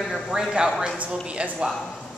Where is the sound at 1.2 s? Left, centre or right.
Right.